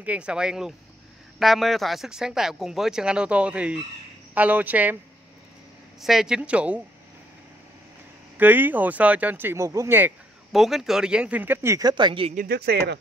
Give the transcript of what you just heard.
Keng xà beng luôn. Đam mê thỏa sức sáng tạo cùng với Trần Anh Ô tô thì alo cho em. Xe chính chủ, ký hồ sơ cho anh chị một nút nhạc, bốn cánh cửa được dán phim cách nhiệt hết toàn diện trên chiếc xe rồi.